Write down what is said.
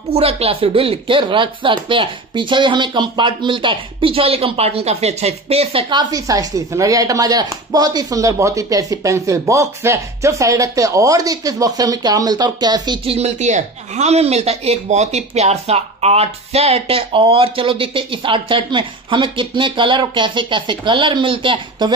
पूरा class schedule लिख के रख सकते हैं। पीछे भी हमें कंपार्टमेंट मिलता है, पीछे वाले कंपार्टमेंट काफी अच्छा स्पेस है, काफी सारे स्टेशनरी आइटम आ जाएगा। बहुत ही सुंदर, बहुत ही प्यारी सी पेंसिल बॉक्स है। जो साइड रखते हैं और देखते हैं इस बॉक्स में हमें क्या मिलता है और कैसी चीज मिलती है। हमें मिलता है एक बहुत ही प्यार सा आर्ट सेट। और चलो देखते हैं इस आर्ट सेट में हमें कितने कलर और कैसे कैसे कलर मिलते हैं। तो।